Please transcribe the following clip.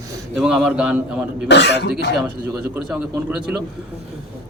এবং আমার গান, আমার বিভিন্ন কাজ দেখে সে আমার সাথে যোগাযোগ করেছে, আমাকে ফোন করেছিল।